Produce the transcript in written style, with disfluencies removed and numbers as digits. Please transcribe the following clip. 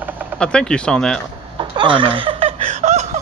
I think you saw that on.